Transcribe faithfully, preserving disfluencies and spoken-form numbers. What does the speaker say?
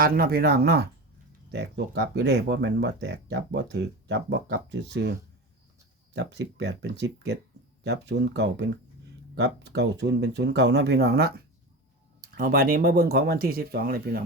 านเนาะพี่น้องเนาะ แตกตัวกลับอยู่เด้เพราะแมันบ่แตกจับบ่ถือจับบ่กลับซื่อๆจับสิบแปดเป็นสิบเจ็ดจับศูนย์เก้าเป็น กลับเก้าศูนย์เป็นศูนย์เก้าเนาะพี่น้องเนาะ เอาบาดนี้มาเบิ่งของวันที่สิบสองเลยพี่น้อง